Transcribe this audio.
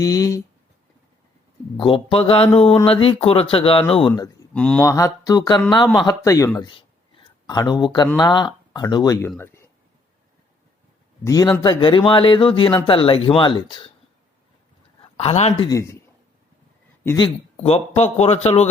గొప్పగాను ఉన్నది, కురచగాను ఉన్నది. మహత్తు కన్నా మహత్తయి ఉన్నది, అణువు కన్నా అణువై ఉన్నది. దీనంత గరిమా లేదు, దీనంత లఘిమా లేదు. అలాంటిది ఇది. ఇది గొప్ప కురచలుగా.